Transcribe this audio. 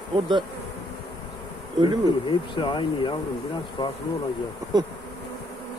Orada ölü mü? Hepsi aynı yavrum. Biraz farklı olacak.